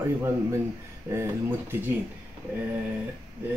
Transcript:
أيضا من المنتجين.